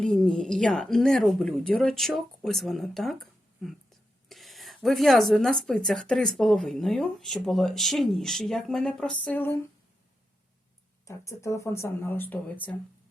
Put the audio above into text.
Лінії я не роблю дірочок, ось воно так. Вив'язую на спицях 3,5, щоб було щільніше, як мене просили. Так, це телефон сам налаштовується.